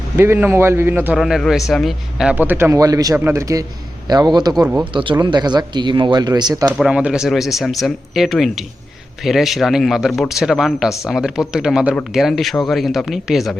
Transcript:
বিভিন্ন মোবাইল বিভিন্ন ধরনের রয়েছে। আমি প্রত্যেকটা মোবাইলের বিষয়ে আপনাদেরকে অবগত করব। তো চলুন দেখা যাক কী কী মোবাইল রয়েছে। তারপরে আমাদের কাছে রয়েছে Samsung A20 fresh running motherboard, সেটা আনটাচ। আমাদের প্রত্যেকটা মাদারবোর্ড গ্যারান্টি সহকারে কিন্তু আপনি পেয়ে যাবেন।